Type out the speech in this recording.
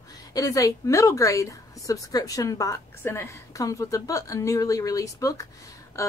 It is a middle grade subscription box, and it comes with a book, a newly released book.